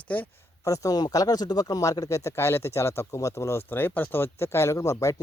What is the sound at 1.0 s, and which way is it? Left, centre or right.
Speech, left.